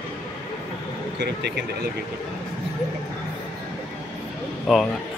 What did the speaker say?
We could have taken the elevator. Oo nga.